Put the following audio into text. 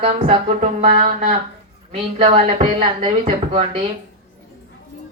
సకుటుంబాన మీ ఇంట్లో వాళ్ళ పేర్లు అందరివి చెప్పుకోండి.